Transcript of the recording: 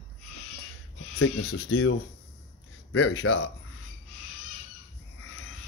Thickness of steel, very sharp.